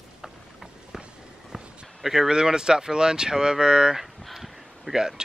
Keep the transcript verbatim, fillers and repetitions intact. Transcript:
Okay, I really want to stop for lunch. However, we got